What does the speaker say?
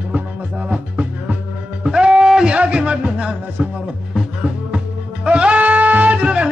Masala. Eh, ya ki maduna sumaro. Oh.